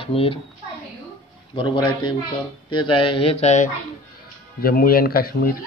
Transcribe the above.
काश्मीर बरोबर आहे ते उत्तर. तेच आहे, हेच आहे, जम्मू अँड काश्मीर.